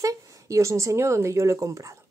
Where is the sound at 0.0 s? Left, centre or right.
Right.